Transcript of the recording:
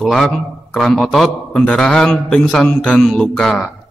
Tulang, kram otot, pendarahan, pingsan, dan luka.